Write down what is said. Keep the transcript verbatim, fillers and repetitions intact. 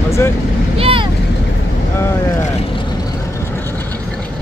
Was it? Yeah. Oh yeah.